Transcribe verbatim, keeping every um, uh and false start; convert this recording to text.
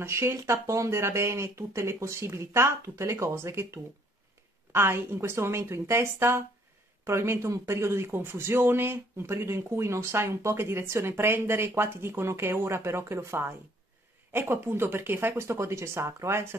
Scelta, pondera bene tutte le possibilità, tutte le cose che tu hai in questo momento in testa, probabilmente un periodo di confusione, un periodo in cui non sai un po' che direzione prendere, qua ti dicono che è ora però che lo fai. Ecco appunto perché fai questo codice sacro, eh? Se